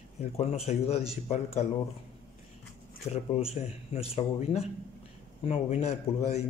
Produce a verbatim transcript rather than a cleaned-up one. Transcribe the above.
el cual nos ayuda a disipar el calor que reproduce nuestra bobina, una bobina de pulgada y